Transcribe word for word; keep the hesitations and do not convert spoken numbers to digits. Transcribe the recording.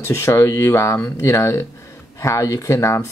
To show you, um, you know, how you can um,